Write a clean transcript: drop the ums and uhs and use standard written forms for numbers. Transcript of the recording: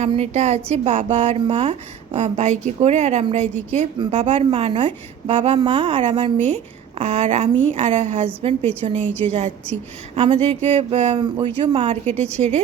সামনেটা আছে বাবা আর মা বাইকে করে, আর আমরা এদিকে বাবা আর মা নয়, বাবা মা আর আমার মেয়ে আর আমি আর হাজব্যান্ড পেছনে এই যে যাচ্ছি। আমাদেরকে ওই যে মার্কেটে ছেড়ে।